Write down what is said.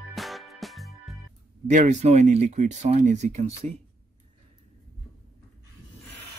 There is no any liquid sign, as you can see.